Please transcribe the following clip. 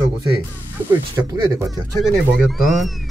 곳에 흙을 진짜 뿌려야 될 것 같아요. 최근에 먹였던